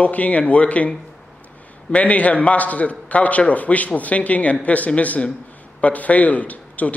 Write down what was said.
Talking and working. Many have mastered the culture of wishful thinking and pessimism, but failed to